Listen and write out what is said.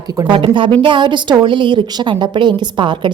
Cotton ഫാബിന്റെ ആ ഒരു സ്റ്റോളിൽ ഈ റിക്ഷ കണ്ടപ്പോഴേ എനിക്ക് സ്പാർക്ക്.